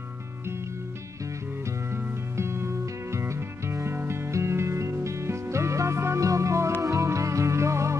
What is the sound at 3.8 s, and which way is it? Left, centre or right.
Music, right.